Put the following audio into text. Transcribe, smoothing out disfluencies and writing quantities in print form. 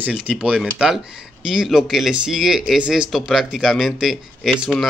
Es el tipo de metal. Y lo que le sigue es esto, prácticamente es una